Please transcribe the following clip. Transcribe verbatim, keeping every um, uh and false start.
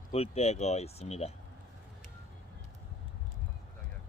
불 떼고 있습니다.